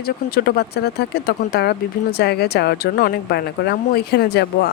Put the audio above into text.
যখন ছোট বাচ্চারা থাকে তখন তারা বিভিন্ন জায়গায় যাওয়ার জন্য অনেক বায়না করে, আম্মু এখানে যাব,